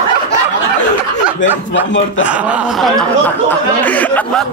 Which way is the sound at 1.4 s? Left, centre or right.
Left.